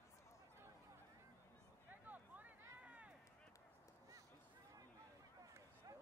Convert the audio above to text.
It's funny, like, okay, still.